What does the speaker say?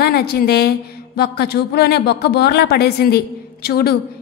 నచ్చిందే, ఒక్క చూపులోనే బొక్క బోర్లా పడేసింది చూడు.